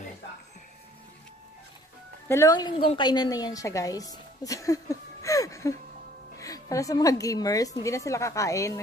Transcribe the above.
2 linggong kainan na yan siya, guys. Para sa mga gamers, hindi na sila kakain.